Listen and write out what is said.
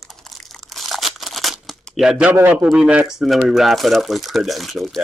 Yeah, double up will be next, and then we wrap it up with credentials, guys.